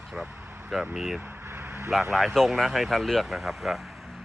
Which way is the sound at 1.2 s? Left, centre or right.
Right.